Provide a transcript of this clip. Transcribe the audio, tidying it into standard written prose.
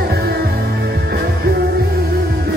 Aku rindu.